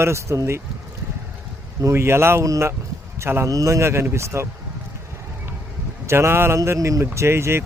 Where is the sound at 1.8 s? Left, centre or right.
Right.